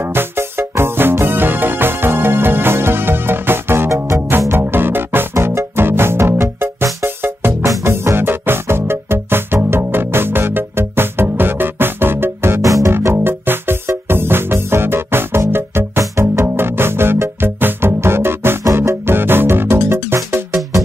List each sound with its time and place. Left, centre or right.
0.0 s music: right
5.3 s music: right
7.6 s music: right
12.6 s music: right
12.9 s music: right
16.4 s music: right